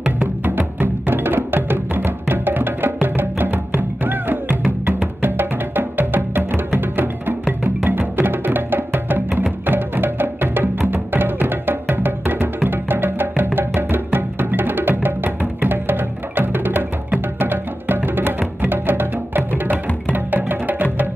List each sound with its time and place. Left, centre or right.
0.5 s music: right